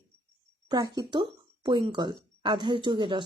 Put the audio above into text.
প্রাকৃত পৈঙ্গল আধুনিক যুগের।